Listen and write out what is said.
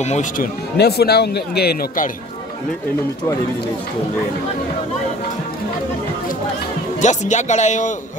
1.5. Nenfunawo ng'eno kale. Eno 25,000 eno. Just njagalayo.